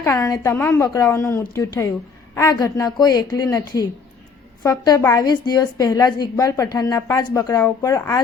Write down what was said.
કારણે તમામ બકરાઓનું મૃત્યુ થયું. આ ઘટના કોઈ એકલી નથી. ફક્ત 22 દિવસ પહેલા જ ઇકબાલ પઠાણના પાંચ બકરાઓ પર આ.